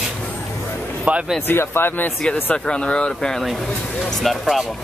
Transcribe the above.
5 minutes, you got 5 minutes to get this sucker on the road, apparently. It's not a problem.